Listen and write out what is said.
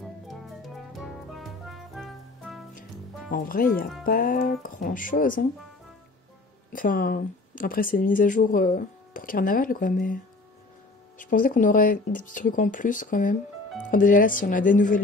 En vrai, il n'y a pas grand-chose, hein. Enfin, après, c'est une mise à jour pour Carnaval, quoi, mais je pensais qu'on aurait des petits trucs en plus, quand même. Enfin, déjà là, si on a des nouvelles